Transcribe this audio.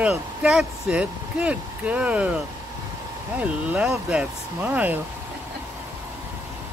That's it. Good girl. I love that smile.